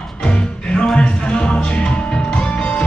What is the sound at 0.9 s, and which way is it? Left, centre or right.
Music, left.